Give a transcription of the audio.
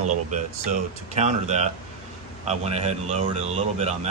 A little bit. So to counter that, I went ahead and lowered it a little bit on